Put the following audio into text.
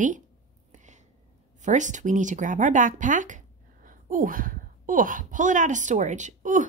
First, we need to grab our backpack. Ooh, ooh, pull it out of storage. Ooh.